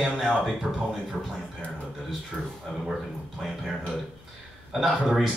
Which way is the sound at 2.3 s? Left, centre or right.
Centre.